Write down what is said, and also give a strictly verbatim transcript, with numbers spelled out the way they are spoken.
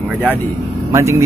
Nggak jadi. Mancing di